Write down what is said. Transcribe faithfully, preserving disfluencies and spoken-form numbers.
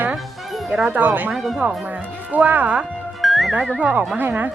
เดี๋ยวเราจะออกมาให้คุณพ่อออกมา กลัวเหรอเดี๋ยวได้คุณพ่อออกมาให้นะ